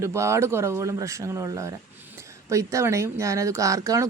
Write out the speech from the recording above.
ഒരുപാട് കുറവുകളും പ്രശ്നങ്ങളും ഉള്ളവരാണ്. അപ്പോൾ ഇത്തവണയും ഞാനത് ആർക്കാണ്.